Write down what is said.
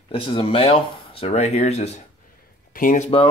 This is a male, so right here is his penis bone.